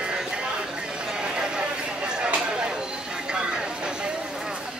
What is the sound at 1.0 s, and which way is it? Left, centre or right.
Chatter, centre.